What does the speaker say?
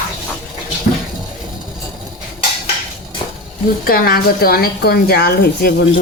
দুধ কান আগতে অনেকক্ষণ জাল হয়েছে বন্ধু।